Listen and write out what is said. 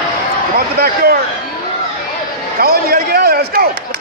Come out the back door. Colin, you gotta get out of there. Let's go.